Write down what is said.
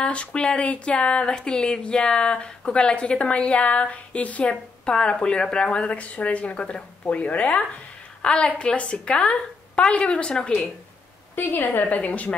Σκουλαρίκια, δαχτυλίδια, κοκαλάκια για τα μαλλιά. Είχε πάρα πολύ ωραία πράγματα, τα αξεσουάρ γενικότερα έχω πολύ ωραία. Αλλά κλασικά, πάλι κάποιος μας ενοχλεί. Τι γίνεται, ρε παιδί μου, σήμερα;